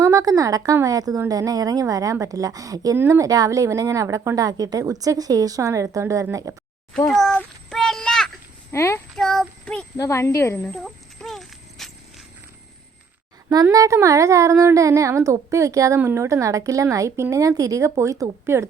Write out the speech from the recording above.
അമ്മമാക്ക് നടക്കാൻ വയ്യാത്തതുകൊണ്ട് തന്നെ ഇറങ്ങി വരാൻ പറ്റില്ല. എന്നും രാവിലെ ഇവനെ ഞാൻ അവിടെ കൊണ്ടാക്കിയിട്ട് ഉച്ചയ്ക്ക് ശേഷമാണ് എടുത്തുകൊണ്ട് വരുന്നത്. വണ്ടി വരുന്നു. നന്നായിട്ട് മഴ ചാറുന്നതുകൊണ്ട് തന്നെ അവൻ തൊപ്പി വെക്കാതെ മുന്നോട്ട് നടക്കില്ലെന്നായി. പിന്നെ ഞാൻ തിരികെ പോയി തൊപ്പി എടുത്തു.